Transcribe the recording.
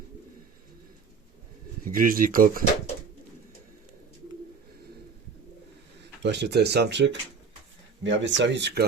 Grizzly cock. Właśnie to jest samczyk. Miała być samiczka.